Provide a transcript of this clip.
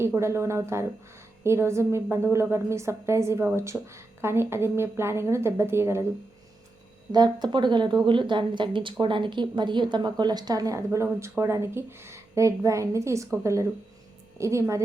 కూడా లోనవుతారు. ఈరోజు మీ బంధువులు ఒకరు మీకు సర్ప్రైజ్ ఇవ్వవచ్చు, కానీ అది మీ ప్లానింగ్ను దెబ్బతీయగలదు. రక్తపోటు గల రోగులు దానిని తగ్గించుకోవడానికి మరియు తమ కొలెస్ట్రాల్ని అదుపులో ఉంచుకోవడానికి రెడ్ వైన్ని తీసుకోగలరు. ఇది.